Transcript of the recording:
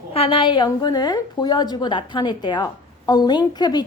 하나의 연구는 보여주고 나타냈대요. A link.